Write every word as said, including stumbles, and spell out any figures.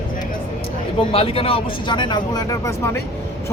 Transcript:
এবং মালিকানা অবশ্যই জানেন, নাজমুল এন্টারপ্রাইজ মানেই।